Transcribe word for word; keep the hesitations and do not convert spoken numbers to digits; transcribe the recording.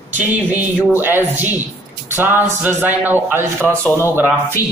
T V U S G, transvaginal ultrasonography.